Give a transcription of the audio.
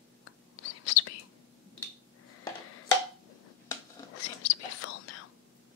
Seems to be full now.